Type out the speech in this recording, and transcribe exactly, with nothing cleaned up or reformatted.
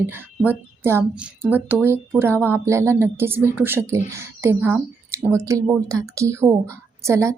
व त्या व तो एक पुरावा आपल्याला नक्कीच भेटू शकेल. तेव्हा वकील बोलतात की हो, चला.